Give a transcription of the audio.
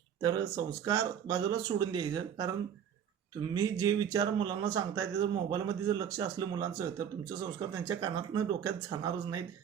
तर संस्कार बाजूला सोडून द्यायचं, कारण तुम्ही जे विचार मुलांना सांगताय ते जर मोबाईलमध्ये जर लक्ष असलं मुलांचं तर तुमचे संस्कार त्यांच्या कानातनं डोक्यात जाणारच नाहीत.